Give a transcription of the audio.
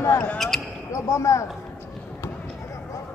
Yo, bum ass.